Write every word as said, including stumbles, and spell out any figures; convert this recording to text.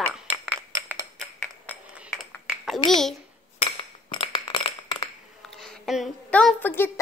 I read. And don't forget.